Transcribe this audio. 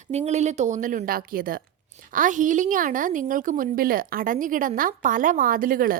നിങ്ങളിൽ തോന്നലുണ്ടാക്കിയത്. ആ ഹീലിംഗ് ആണ് നിങ്ങൾക്ക് മുൻപിൽ അടഞ്ഞുകിടന്ന പല വാതിലുകൾ.